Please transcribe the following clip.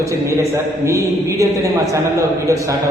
వచ్చింది మీరే సార్. మీ వీడియోతోనే మా ఛానల్లో వీడియో స్టార్ట్.